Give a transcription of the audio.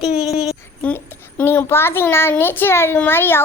வீடு. நீங்கள் பார்த்தீங்கன்னா நீச்சல் அடிக்கிற மாதிரி.